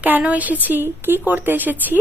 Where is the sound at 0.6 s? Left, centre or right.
Right.